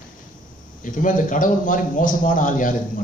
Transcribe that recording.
எப்பவுமே அந்த கடவுள் மாதிரி மோசமான ஆள் யாரும் இருக்க மாட்டாங்க.